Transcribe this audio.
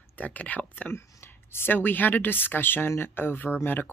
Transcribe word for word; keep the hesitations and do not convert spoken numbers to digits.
that could help them. So we had a discussion over medical.